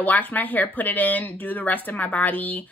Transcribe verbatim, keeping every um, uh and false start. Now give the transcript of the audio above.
Wash my hair, put it in, do the rest of my body.